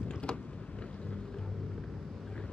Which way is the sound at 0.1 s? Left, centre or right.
Left.